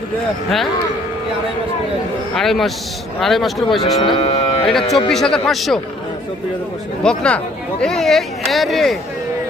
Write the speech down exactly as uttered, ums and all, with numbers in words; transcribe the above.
হ্যাঁ, আড়াই মাস, আড়াই মাস করে বয়স আসবে না? আর এটা চব্বিশ হাজার পাঁচশো। বকনা। এই এই আরে।